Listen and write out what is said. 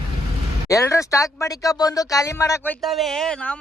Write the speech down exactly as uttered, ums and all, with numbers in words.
ಎಲ್ರು ಸ್ಟಾಕ್ ಮಾಡಿಕ ಬಂದು ಖಾಲಿ ಮಾಡಕ್ ಹೋಯ್ತವೆ. ನಾವ್.